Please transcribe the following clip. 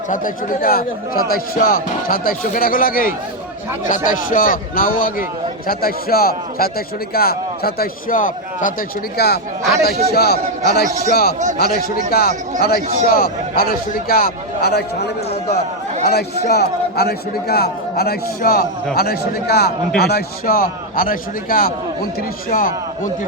2700 টাকা, 2700, 2700 কেটা লাগে? 2700 নাও আগে 2700, 2700 টাকা, 2700, 2700 টাকা, 2700, 2800, 2800 টাকা, 2800, 2800 টাকা, 2800 হানিফের মতো 2800, 2800 টাকা, 2800, 2800 টাকা, 2800, 2800 টাকা, 2900, 29।